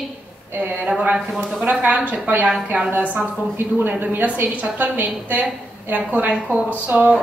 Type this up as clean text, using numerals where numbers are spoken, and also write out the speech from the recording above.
Lavora anche molto con la Francia e poi anche al Centre Pompidou nel 2016. Attualmente è ancora in corso